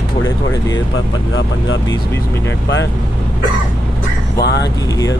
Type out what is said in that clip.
थोड़े थोड़े देर पर 15-15, 20-20 मिनट पर वहाँ की एयर।